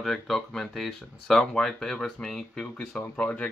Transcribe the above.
Documentation. Some white papers may focus on project.